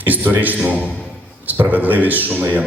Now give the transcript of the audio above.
Історичну справедливість, що ми є.